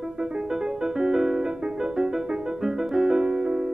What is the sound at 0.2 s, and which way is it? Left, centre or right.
Music, centre.